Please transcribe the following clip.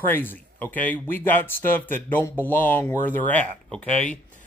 Crazy, okay? We've got stuff that don't belong where they're at, okay?